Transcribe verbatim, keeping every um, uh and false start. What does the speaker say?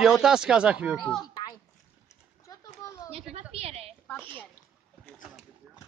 Otázka za chvíľku. Čo to bolo? Nejaké papiere. Papiere.